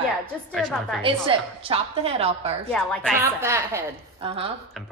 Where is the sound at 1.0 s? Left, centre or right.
Centre.